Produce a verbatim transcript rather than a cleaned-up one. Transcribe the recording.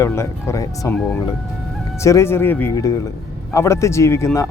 ഉള്ള കുറേ സംഭവങ്ങൾ, ചെറിയ ചെറിയ വീടുകൾ, അവിടുത്തെ ജീവിക്കുന്ന.